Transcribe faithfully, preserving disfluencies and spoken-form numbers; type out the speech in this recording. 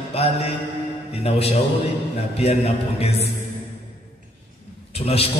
Bali nina ushauri na pia nina pongezi. Tunashukuru.